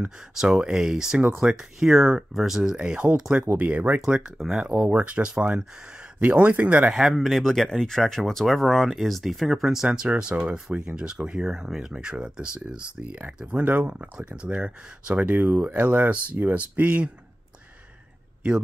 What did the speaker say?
So a single click here versus a hold click will be a right click, and that all works just fine. The only thing that I haven't been able to get any traction whatsoever on is the fingerprint sensor. So if we can just go here, let me just make sure that this is the active window. I'm gonna click into there. So if I do lsusb, you'll